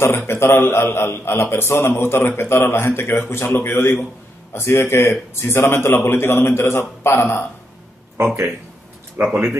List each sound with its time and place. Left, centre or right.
0.3 s a man's voice: left
9.2 s speech: right